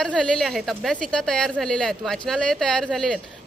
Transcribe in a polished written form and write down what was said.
झालेले आहेत, अभ्यासिका तयार झालेल्या आहेत, वाचनालये तयार झालेले आहेत.